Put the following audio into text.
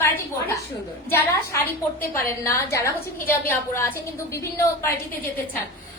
Party বোরখা। অনেক সুন্দর। যারা শাড়ি পরতে পারেন না, যারা হচ্ছে হিজাবি আপুরা আছেন কিন্তু বিভিন্ন পার্টিতে যেতে চান,